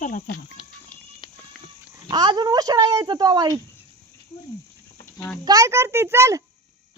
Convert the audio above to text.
चला चला. अजून उशिरा यायचं तो वाईट. काय करते? चल.